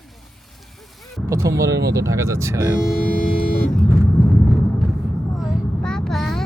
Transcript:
প্রথমবারের মতো ঢাকা যাচ্ছে আয়াত। বাবা।